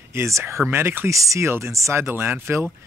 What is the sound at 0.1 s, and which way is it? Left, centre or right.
Speech, right.